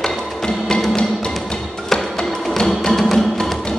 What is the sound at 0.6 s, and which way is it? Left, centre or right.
Music, centre.